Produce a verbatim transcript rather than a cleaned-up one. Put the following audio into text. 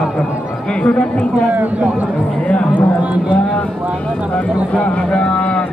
Oke. Sudah tiga. Iya, sudah tiga. Dan juga ada.